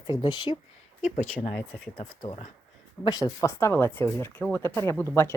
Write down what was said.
Цих дощів і починається фітофтора. Бачите, поставила ці огірки. О, тепер я буду бачити.